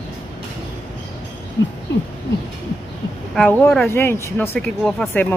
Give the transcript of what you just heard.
Agora, gente, não sei o que eu vou fazer, mas